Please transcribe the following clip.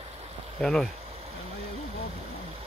Ya no.